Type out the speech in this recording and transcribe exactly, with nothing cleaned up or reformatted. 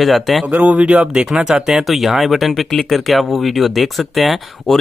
जाते हैं। अगर वो वीडियो आप देखना चाहते हैं तो यहाँ आई बटन पे क्लिक करके आप वो वीडियो देख सकते हैं। और।